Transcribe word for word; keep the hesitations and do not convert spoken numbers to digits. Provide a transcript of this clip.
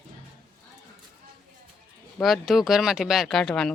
બધું ઘરમાંથી બહાર કાઢવાનું.